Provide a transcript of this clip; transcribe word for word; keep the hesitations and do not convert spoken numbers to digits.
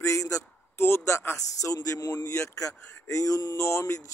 Repreenda toda ação demoníaca em o nome de